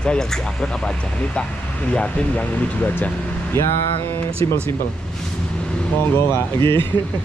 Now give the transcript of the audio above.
Yang di upgrade apa aja? Ini tak liatin yang ini dulu aja. Yang simple-simple. Monggo Pak. Nggih.